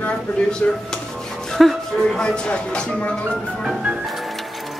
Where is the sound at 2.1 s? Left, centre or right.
Centre.